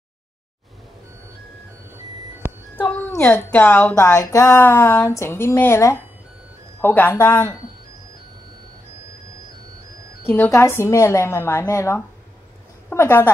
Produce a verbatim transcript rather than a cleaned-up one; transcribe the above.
今日教大家整啲咩呢？好簡單，見到街市咩靚咪買咩咯。今日教大。